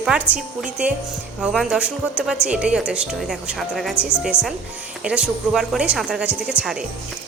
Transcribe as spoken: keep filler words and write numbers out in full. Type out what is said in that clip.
পারছি পুরীতে ভগবান দর্শন করতে পারছি, এটাই যথেষ্ট। এই দেখো সাঁতরাগাছি স্পেশাল, এটা শুক্রবার করে সাঁতরাগাছি থেকে ছাড়ে।